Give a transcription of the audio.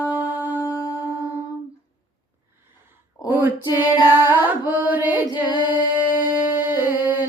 उचड़ा बुर्ज।